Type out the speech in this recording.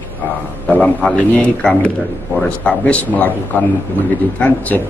Dalam hal ini kami dari Polrestabes melakukan penyelidikan cek.